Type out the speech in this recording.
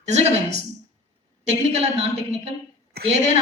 నిజంగా భయం వేసింది. Technical are non technical ఏదైనా.